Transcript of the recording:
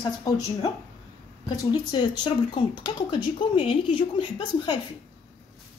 تبقاو تجمعوا كتولي تشرب لكم الدقيق وكتجيكم يعني كيجيكم الحبات مخالفين.